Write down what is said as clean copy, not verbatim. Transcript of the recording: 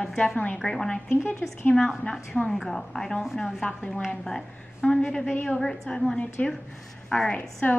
Definitely a great one. I think it just came out not too long ago. I don't know exactly when, but no one did a video over it, so I wanted to. All right, so